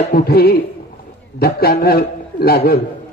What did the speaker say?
कुठेही धक्का न लागेल.